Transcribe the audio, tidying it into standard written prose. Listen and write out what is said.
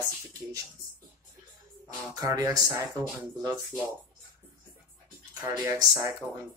Classifications. Cardiac cycle and blood flow. Cardiac cycle and